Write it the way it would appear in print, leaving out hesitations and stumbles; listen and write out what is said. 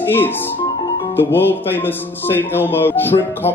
Is the world famous St. Elmo shrimp cocktail.